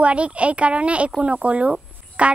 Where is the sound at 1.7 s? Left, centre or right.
Right.